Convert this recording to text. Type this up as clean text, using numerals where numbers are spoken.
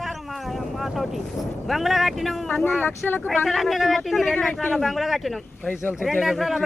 మాతోటి బంగ్లా కట్టినాము. 12 లక్షలకు బంగ్లా కట్టింది, 2 అంతరాల బంగ్లా కట్టినాం. 2 అంతరాల.